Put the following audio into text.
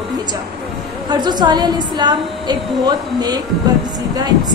भेजा। हज़रत सालेह अलैहिस्सलाम एक बहुत नेक बरगुज़ीदा।